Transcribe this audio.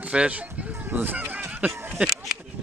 Fish.